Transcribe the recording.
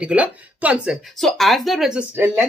Particular concept. So as the length